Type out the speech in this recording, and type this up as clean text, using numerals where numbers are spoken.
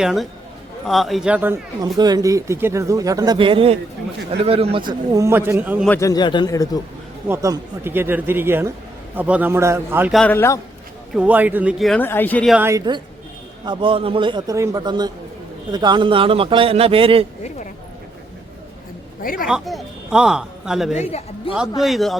ആണ്. ഈ ചേട്ടൻ നമുക്ക് വേണ്ടി ടിക്കറ്റ് എടുത്തു. ചേട്ടന്റെ പേര്? എന്റെ പേര് ഉമ്മച്ചൻ. ഉമ്മച്ചൻ. ഉമ്മച്ചൻ ചേട്ടൻ എടുത്തു. മൊത്തം ടിക്കറ്റ് എടുത്തിരിക്കുകയാണ്. അപ്പോൾ നമ്മുടെ ആൾക്കാരെല്ലാം ക്യൂവായിട്ട് നിൽക്കുകയാണ് ഐശ്വര്യമായിട്ട്. അപ്പോൾ നമ്മൾ എത്രയും പെട്ടെന്ന് ഇത് കാണുന്നതാണ്. മക്കളെ, എന്നാ പേര്? ആ, നല്ല പേര്, അദ്വൈത്.